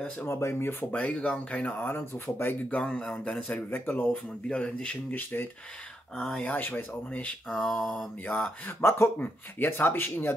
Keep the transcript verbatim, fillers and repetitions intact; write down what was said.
Er ist immer bei mir vorbeigegangen, keine Ahnung, so vorbeigegangen und dann ist er weggelaufen und wieder sich hingestellt. Ah, ja, ich weiß auch nicht. Ähm, ja, mal gucken. Jetzt habe ich ihn ja.